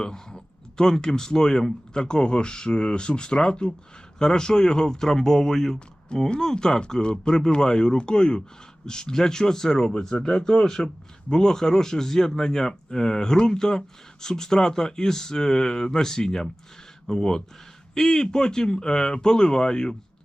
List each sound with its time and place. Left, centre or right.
0.0 s speech: centre